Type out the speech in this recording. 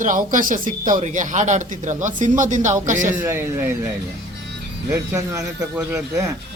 ಅವಕಾಶ ಸಿಕ್ತವ್ರಿಗೆ ಹಾಡು ಆಡ್ತಿದ್ರಲ್ವಾ ಸಿನಿಮಾದಿಂದ ಅವಕಾಶ? ಇಲ್ಲ ಇಲ್ಲ ಇಲ್ಲ ಇಲ್ಲ. ದರ್ಶನ್ ಮನೆ ತಕ ಹೋದ್ರಂತೆ.